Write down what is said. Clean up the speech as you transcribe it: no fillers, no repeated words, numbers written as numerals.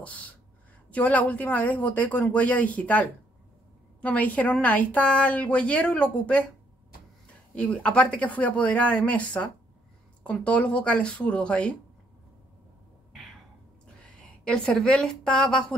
Yo la última vez voté con huella digital. No me dijeron nada. Ahí está el huellero y lo ocupé. Y aparte que fui apoderada de mesa, con todos los vocales zurdos ahí. El Servel está bajo